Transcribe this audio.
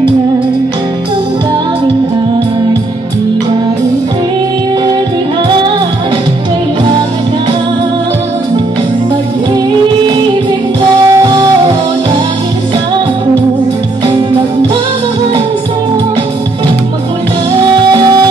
Damdamin ay di maintindihan. Kailangan ng pag-ibig mo dahil sa ako nagmamahal sa'yo magmula.